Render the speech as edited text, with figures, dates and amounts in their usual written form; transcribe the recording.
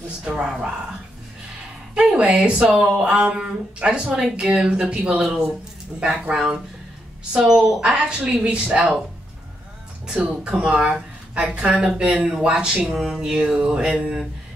Mr. Rara. Anyway, so I just want to give the people a little background. So I actually reached out to Kemar. I kind of been watching you and